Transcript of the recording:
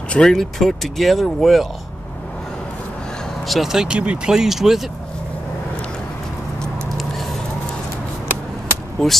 It's really put together well. So I think you'll be pleased with it. We'll